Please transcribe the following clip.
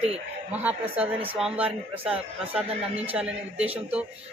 మహాప్రసాదాన్ని స్వామివారిని ప్రసాదాన్ని అందించాలనే ఉద్దేశంతో.